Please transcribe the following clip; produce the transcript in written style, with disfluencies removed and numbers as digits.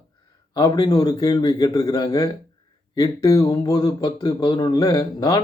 அப்படின்னு ஒரு கேள்வி கேட்டிருக்கிறாங்க. 8, 9, 10, 11 நான்.